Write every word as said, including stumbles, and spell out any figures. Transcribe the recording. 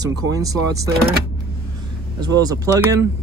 Some coin slots there, as well as a plug-in.